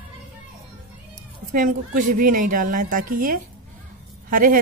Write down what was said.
इसमें हमको कुछ भी नहीं डालना है ताकि ये हरे हरे।